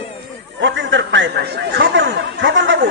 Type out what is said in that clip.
অচিন্তর পায়ে স্বপন বাবু।